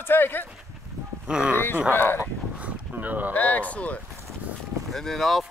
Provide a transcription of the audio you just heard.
Take it. He's ready. No. Excellent. And then off.